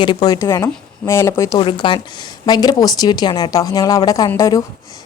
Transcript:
കയറി പോയിട്ട് വേണം മേലെ പോയി തൊഴുകാൻ. ഭയങ്കര പോസിറ്റിവിറ്റിയാണ് കേട്ടോ. ഞങ്ങൾ അവിടെ കണ്ട ഒരു